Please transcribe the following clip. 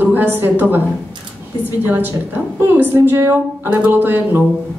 Druhé světové. Ty jsi viděla čerta? Myslím, že jo. A nebylo to jednou.